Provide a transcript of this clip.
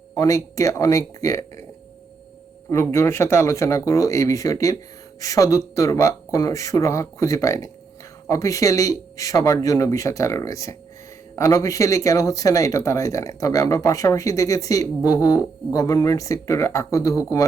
অনেককে অনেক লোকজনের সাথে আলোচনা করেও এই বিষয়টির সদুত্তর বা কোনো সুরাহা খুঁজে পায়নি। অফিসিয়ালি সবার জন্য ভিসা চালু রয়েছে, আনঅফিসিয়ালি কেন হচ্ছে না এটা তারাই জানে। তবে আমরা পাশাপাশি দেখেছি বহু গভর্নমেন্ট সেক্টরের আকদ হুকুমাত।